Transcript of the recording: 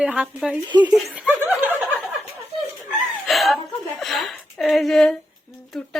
হাত নাই। এই যে দুটা।